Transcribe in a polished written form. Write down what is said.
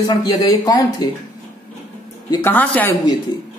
किया जाए, ये कौन थे, ये कहां से आए हुए थे?